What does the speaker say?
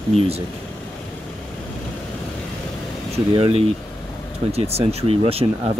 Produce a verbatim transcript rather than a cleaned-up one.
Music. Through the early twentieth century Russian avant.